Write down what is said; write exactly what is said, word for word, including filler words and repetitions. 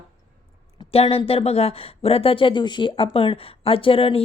त्यानंतर बघा, व्रताच्या दिवशी आपण आचरण.